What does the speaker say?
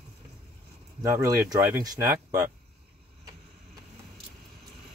Not really a driving snack, but.